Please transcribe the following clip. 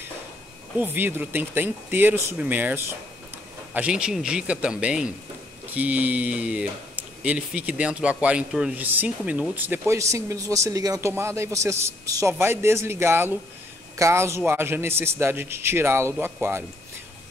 O vidro tem que estar inteiro submerso. A gente indica também que ele fique dentro do aquário em torno de 5 minutos. Depois de 5 minutos você liga na tomada e você só vai desligá-lo caso haja necessidade de tirá-lo do aquário.